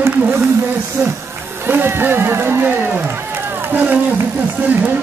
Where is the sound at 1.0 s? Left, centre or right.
Right.